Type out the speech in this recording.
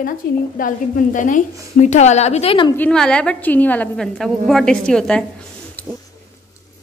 ना चीनी डाल के बनता है ना ये मीठा वाला। अभी तो ये नमकीन वाला है, बट चीनी वाला भी बनता है, वो बहुत टेस्टी होता है।